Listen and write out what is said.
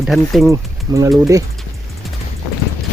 Hunting mga lodi.